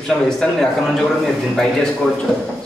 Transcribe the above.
ఇస్తాను, మీరు అక్కడ నుంచి కూడా మీరు దీన్ని బై చేసుకోవచ్చు.